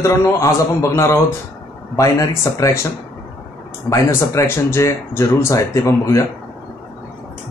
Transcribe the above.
मित्रांनो, आज आपण बघणार आहोत binary subtraction. Binary सबट्रॅक्शनचे जे रूल्स आहेत ते पण बघूया.